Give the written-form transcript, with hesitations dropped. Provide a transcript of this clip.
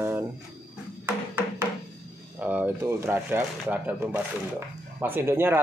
Itu ultradap, ultradap itu 4 sendok. 4 sendoknya.